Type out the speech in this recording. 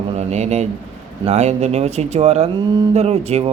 నేనే, నాయందు నివసించే వారందరూ జీవ.